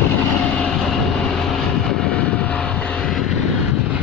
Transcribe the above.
(no speech)